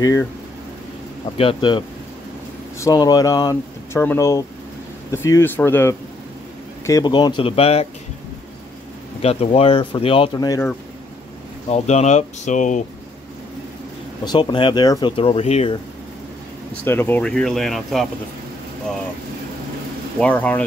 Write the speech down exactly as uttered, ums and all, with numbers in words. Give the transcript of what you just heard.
Here, I've got the solenoid on, the terminal, the fuse for the cable going to the back. I got the wire for the alternator all done up, so I was hoping to have the air filter over here instead of over here laying on top of the uh, wire harness.